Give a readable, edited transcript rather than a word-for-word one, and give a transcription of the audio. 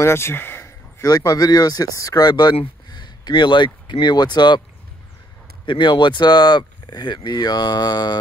At you. If you like my videos, hit the subscribe button. Give me a like, give me a what's up. Hit me on WhatsApp. Hit me on.